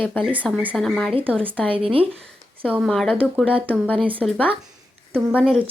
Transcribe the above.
ಶೇಪಲ್ಲಿ ಸಮೋಸನ ಮಾಡಿ ತೋರಿಸ್ತಾ ಇದ್ದೀನಿ. ಸೊ ಮಾಡೋದು ಕೂಡ ತುಂಬಾ ಸುಲಭ, ತುಂಬಾ ರುಚಿ.